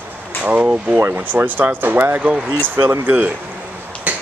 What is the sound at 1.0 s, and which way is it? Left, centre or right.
Speech, right.